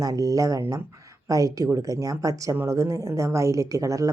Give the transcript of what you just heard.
നല്ലവണ്ണം വഴറ്റി കൊടുക്കുക. ഞാൻ പച്ചമുളക് എന്താ വയലറ്റ് കളറുള്ള.